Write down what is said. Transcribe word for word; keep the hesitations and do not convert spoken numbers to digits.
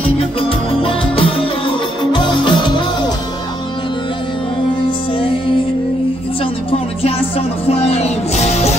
It's only pouring cast on the flames.